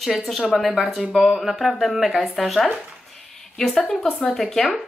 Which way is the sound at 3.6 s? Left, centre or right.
Centre.